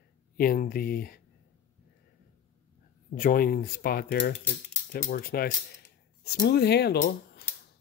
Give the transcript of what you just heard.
in the joining spot there that works nice. Smooth handle.